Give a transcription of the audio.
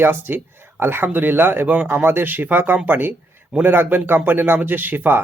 আসছি আলহামদুলিল্লাহ। এবং আমাদের শিফা কোম্পানি, মনে রাখবেন কোম্পানির নাম হচ্ছে শিফা।